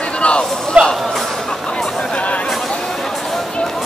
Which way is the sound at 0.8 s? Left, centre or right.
Right.